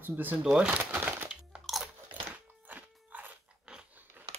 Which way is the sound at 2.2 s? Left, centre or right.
Right.